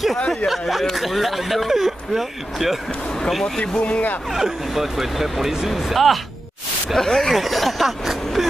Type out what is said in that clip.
Aïe, aïe, aïe, bien. Comment t'es beau mon gars. Mon pote, faut être prêt pour les zouzes. Ah.